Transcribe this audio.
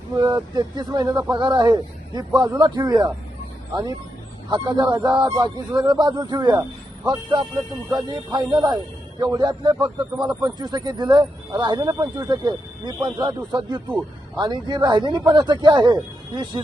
33 महिन्याचा पगार आहे ती बाजूला ठेवूया आणि हक्काचा रजा बाकीचं सगळं बाजूला ठेवूया. फक्त आपलं तुमचा जे फायनल आहे तेवढ्यातले फक्त तुम्हाला 25% दिले, राहिलेले 25% मी 15 दिवसात देतो आणि जी राहिलेली 50% आहे ती.